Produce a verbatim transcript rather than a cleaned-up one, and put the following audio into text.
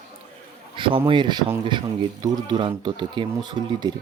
সময়ের সঙ্গে সঙ্গে দূর দূরান্ত থেকে মুসল্লিদের।